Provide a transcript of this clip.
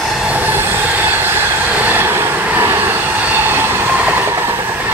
(no speech)